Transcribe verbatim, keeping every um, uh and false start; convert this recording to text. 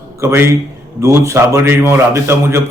કે ભાઈ, દૂધ સાબરડેરીમાં રાબેતા મુજબ.